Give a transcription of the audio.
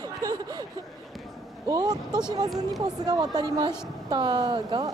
おっと、島津にパスが渡りましたが。